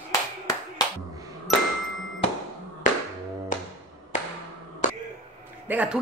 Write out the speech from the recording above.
내가.